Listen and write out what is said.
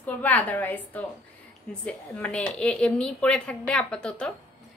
করবো, আদারওয়াইজ তো মানে এমনি পরে থাকবে আপাতত।